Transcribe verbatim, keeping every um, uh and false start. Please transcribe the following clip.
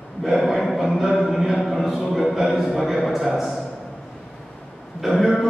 બે પોઈન્ટ પંદર ગુણ્યા ત્રણસો બેતાલીસ ભાગ્યા પચાસ. ડબલ્યુ.